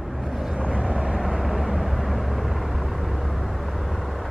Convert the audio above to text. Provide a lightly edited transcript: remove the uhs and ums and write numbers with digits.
(no speech)